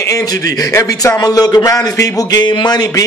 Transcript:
Entity. Every time I look around, these people getting money, B.